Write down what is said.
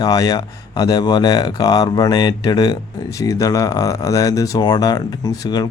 ചായ, അതേപോലെ കാർബണേറ്റഡ് ശീതള, അതായത് സോഡ ഡ്രിങ്ക്സുകൾ.